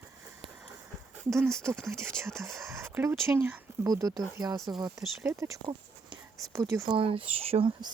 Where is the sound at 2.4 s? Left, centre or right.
Right.